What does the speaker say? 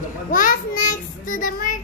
What's next to the